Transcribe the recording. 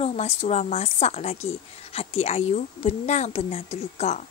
Mastura masak lagi. Hati Ayu benar-benar terluka.